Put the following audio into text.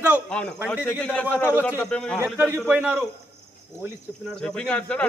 బండి దిగిన తర్వాత వచ్చి ఎక్కడికి పోయినారు? పోలీస్ చెప్పినారు.